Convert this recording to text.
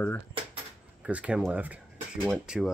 Because Kim left. She went to